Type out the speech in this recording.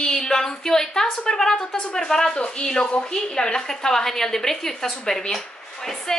Y lo anunció, está súper barato, está súper barato. Y lo cogí y la verdad es que estaba genial de precio y está súper bien. Pues ese